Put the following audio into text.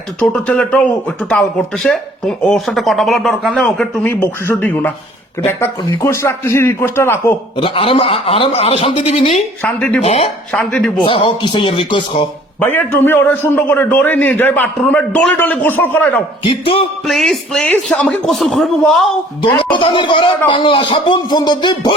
একটা ছোট ছেলেটাও একটু টাল করতেছে, ওর সাথে কথা বলার দরকার নেই, ওকে তুমি বকশিসও দিও না। কিন্তু একটা রিকোয়েস্ট রাখতেছি, রিকোয়েস্টটা রাখো। আরে আরে আরে শান্তি দিবি নি? শান্তি দিব। হ্যাঁ? শান্তি দিব। স্যার হ, কিসের রিকোয়েস্ট হ। ভাইয়া, তুমি ওরা সুন্দর করে ডরে নিয়ে যায় বাথরুমে ডলে ডলে গোসল করাই দাও। কিন্তু প্লিজ প্লিজ, আমাকে গোসল করবে, ওয়াও। দোনোদানির ঘরে বাংলা সাবুন ফোন দি।